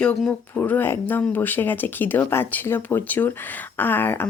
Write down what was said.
চোখ মুখ পুরো একদম বসে গেছে, খিদেও পাচ্ছিলো প্রচুর। আর।